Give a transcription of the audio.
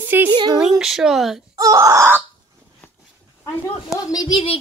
Say slingshot. Oh! I don't know. Maybe they.